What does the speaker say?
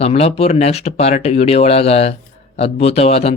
Kamalapur next part video ಒಳಗೆ ಅದ್ಭುತವಾದಂಥ.